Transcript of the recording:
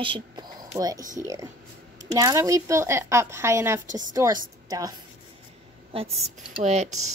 I should put here. Now that we've built it up high enough to store stuff, let's put.